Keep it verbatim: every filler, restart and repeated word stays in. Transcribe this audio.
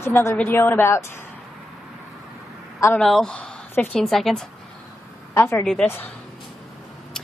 Another video in about, I don't know, fifteen seconds after I do this.